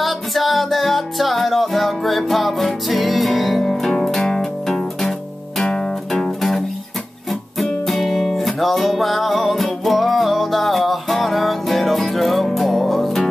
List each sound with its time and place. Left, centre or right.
0.0 s music: centre
5.7 s music: centre
7.5 s music: centre